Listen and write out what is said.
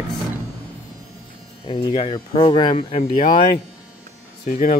And you got your program MDI. So you're gonna